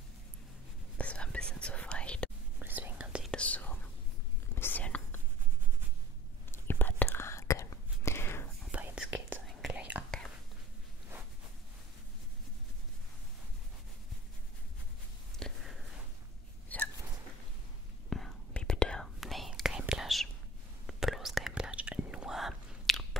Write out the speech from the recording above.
Das war ein bisschen zu feucht. Deswegen hat sich das so ein bisschen übertragen. Aber jetzt geht's eigentlich. Okay. So. Wie bitte? Nee, kein Blush. Bloß kein Blush. Nur.